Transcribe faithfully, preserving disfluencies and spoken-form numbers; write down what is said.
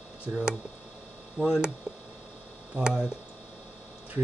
zero, one, five, three.